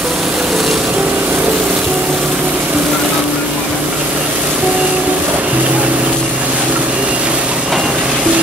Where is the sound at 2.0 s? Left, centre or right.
Right.